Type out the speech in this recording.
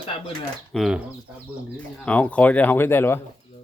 เออ เอา คอยได้ เฮาเฮ็ดได้เหรอวะ